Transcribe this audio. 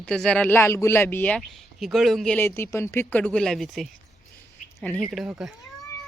तर जरा लाल गुलाबी या, ही गळून गेले ती पण फिक्कट गुलाबीच आहे. आणि इकडं हो का.